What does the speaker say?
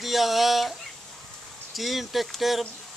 दिया है, 3 ट्रैक्टर।